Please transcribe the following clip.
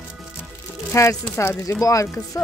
Tersi sadece. Bu arkası.